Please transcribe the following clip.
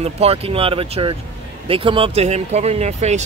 In the parking lot of a church. They come up to him, covering their face.